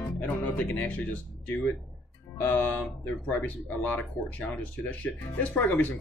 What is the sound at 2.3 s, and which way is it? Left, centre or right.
Speech, left.